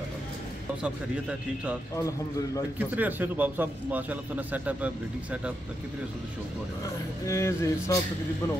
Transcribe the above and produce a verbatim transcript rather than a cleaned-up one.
बाबू साहब, खैरियत है, ठीक ठाक? अल्हम्दुलिल्लाह। कितने अरसे तो बाबू साहब माशाअल्लाह तुमने सेटअप है, ब्रीडिंग सेटअप, कितने अरसे तो शौक हो रहा है? ये ज़हीर साहब तकरीबन।